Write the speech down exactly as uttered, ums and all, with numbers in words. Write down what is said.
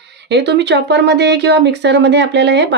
हे तुम्ही चॉपरमध्ये किंवा मिक्सरमध्ये आपल्याला हे.